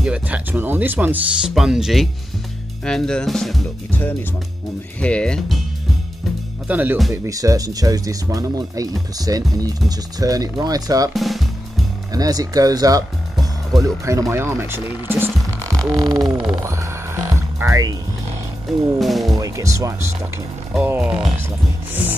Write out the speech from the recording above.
Your attachment on. This one's spongy, and let's have a look. You turn this one on here. I've done a little bit of research and chose this one. I'm on 80%, and you can just turn it right up, and as it goes up, oh, I've got a little pain on my arm actually. You just, oh, oh, it gets right stuck in. Oh, that's lovely.